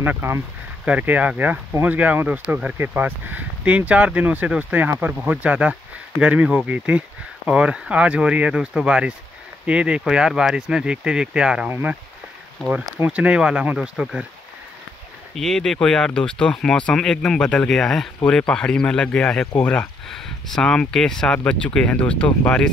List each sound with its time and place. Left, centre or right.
0.0 s speech: right
0.8 s speech: right
13.0 s speech: centre
15.3 s speech: centre; by 19.9 s left
20.1 s speech: centre